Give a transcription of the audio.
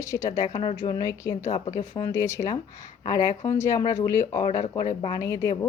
সেটা দেখানোর জন্যই কিন্তু আপুকে ফোন দিয়েছিলাম। আর এখন যে আমরা রুলি অর্ডার করে বানিয়ে দেব।